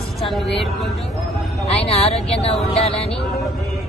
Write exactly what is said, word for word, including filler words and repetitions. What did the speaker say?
స్వామిని వేడుకుంటూ ఆయన ఆరోగ్యంగా ఉండాలని.